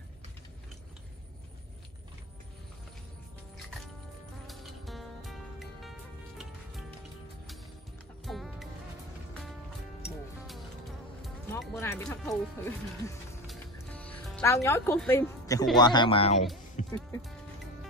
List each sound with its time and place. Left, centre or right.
4.5 s music: centre
8.3 s music: centre
11.2 s speech: centre
16.8 s music: left